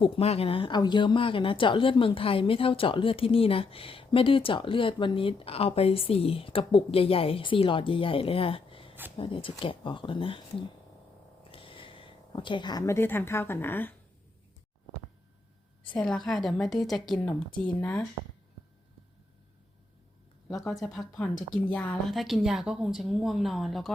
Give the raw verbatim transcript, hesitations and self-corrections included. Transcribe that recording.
ปุกมากเลยนะ เอาเยอะมากเลยนะ เจาะเลือดเมืองไทยไม่เท่าเจาะเลือดที่นี่นะแม่ดื้อเจาะเลือดวันนี้เอาไปสี่กระปุกใหญ่ๆสี่หลอดใหญ่ๆเลยค่ะ ก็เดี๋ยวจะแกะออกแล้วนะ โอเคค่ะแม่ดื้อทานข้าวกันนะ เสร็จแล้วค่ะ เดี๋ยวแม่ดื้อจะกินขนมจีนนะ แล้วก็จะพักผ่อนจะกินยาแล้ว ถ้ากินยาก็คงจะง่วงนอนแล้วก็